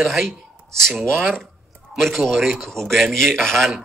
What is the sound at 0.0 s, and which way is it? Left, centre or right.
A man's voice, centre.